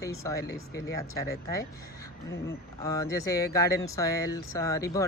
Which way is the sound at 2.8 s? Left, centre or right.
Centre.